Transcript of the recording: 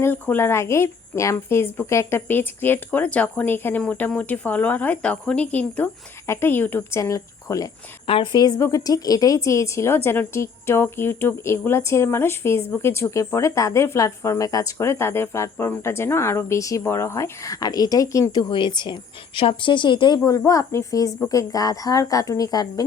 খোলার আগে ফেসবুকে একটা পেজ ক্রিয়েট করে যখন এখানে মোটামুটি ফলোয়ার হয় তখনই কিন্তু একটা ইউটিউব চ্যানেল খোলে। আর ফেসবুকে ঠিক এটাই চেয়েছিল যেন টিকটক, ইউটিউব এগুলা ছেড়ে মানুষ ফেসবুকে ঝুঁকে পড়ে, তাদের প্ল্যাটফর্মে কাজ করে, তাদের প্ল্যাটফর্মটা যেন আরও বেশি বড় হয়। আর এটাই কিন্তু হয়েছে। সবশেষে এটাই বলবো, আপনি ফেসবুকে গাধার কাটুনি কাটবেন।